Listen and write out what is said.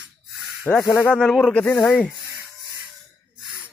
¿Verdad que le gana el burro que tienes ahí?